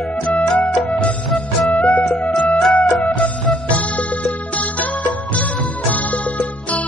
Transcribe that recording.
(no speech)